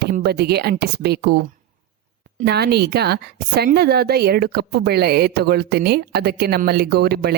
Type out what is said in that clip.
ಹಿಂಬದಿಗೆ ಅಂಟಿಸಬೇಕು. ನಾನೀಗ ಸಣ್ಣದಾದ 2 ಕಪ್ಪು ಬಳೆ ತಗೊಳ್ತೀನಿ. ಅದಕ್ಕೆ ನಮ್ಮಲ್ಲಿ ಗೌರಿ ಬಳೆ.